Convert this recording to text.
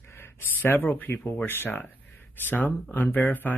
Several people were shot. Some unverified.